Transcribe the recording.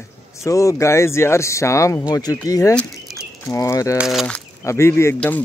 So guys यार शाम हो चुकी है और अभी भी एकदम।